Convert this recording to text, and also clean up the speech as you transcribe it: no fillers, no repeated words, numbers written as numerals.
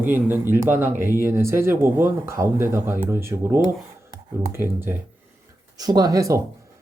있는 일반항 an의 세제곱은 가운데다가 이런 식으로 이렇게 이제 추가해서.